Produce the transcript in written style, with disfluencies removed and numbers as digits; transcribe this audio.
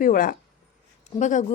पिवळा. बघा.